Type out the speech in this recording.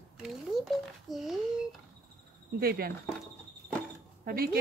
Baby. Baby. Baby.